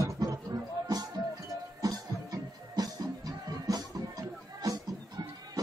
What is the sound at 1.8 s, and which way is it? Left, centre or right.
Music, right.